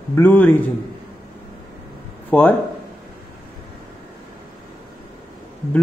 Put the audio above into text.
Blue region, for